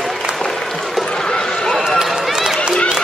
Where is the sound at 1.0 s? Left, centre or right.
Centre.